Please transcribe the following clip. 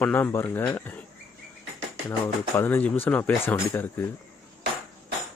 பண்ணாமல் பாருங்கள், ஏன்னா ஒரு 15 நிமிஷம் நான் பேச வேண்டியதாக இருக்குது.